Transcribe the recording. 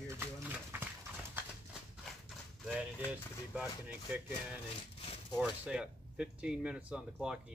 Here doing this than it is to be bucking and kicking and or say 15 minutes on the clock.